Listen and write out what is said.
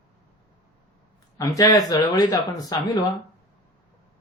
आमच्या या चळवळीत आपण सामील व्हा.